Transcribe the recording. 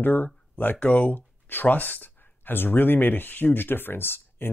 Let go, trust has really made a huge difference in